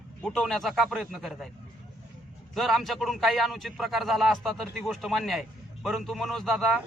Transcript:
उठवण्याचा का प्रयत्न करत आहेत? जर आमच्याकडून काही अनुचित प्रकार झाला असता तर ती गोष्ट मान्य आहे, परंतु मनोजदादा.